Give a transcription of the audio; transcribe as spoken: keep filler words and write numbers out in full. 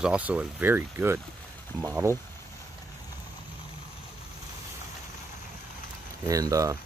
Also a very good model. And uh,